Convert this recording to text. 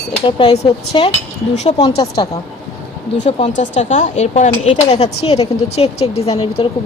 এটার প্রাইস হচ্ছে 250 টাকা, 250 টাকা। এরপর আমি এটা দেখাচ্ছি, এটা কিন্তু চেক চেক ডিজাইনের ভিতরে খুব।